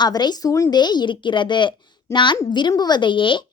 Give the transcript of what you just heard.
அவரை சூழ்ந்தே இருக்கிறது. நான் விரும்புவதையே.